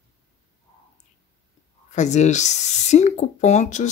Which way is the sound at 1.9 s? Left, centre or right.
Left.